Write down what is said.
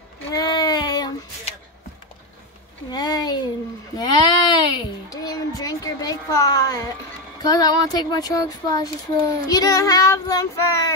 Yay. Yay. Yay. Didn't even drink your big pot. Because I want to take my chug splashes first. You didn't have them first.